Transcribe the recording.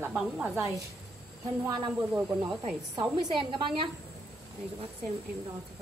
Là bóng và dày. Thân hoa năm vừa rồi của nó phải 60 cm các bác nhá. Đây các bác xem em đo cho.